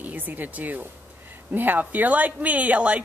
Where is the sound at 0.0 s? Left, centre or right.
Right.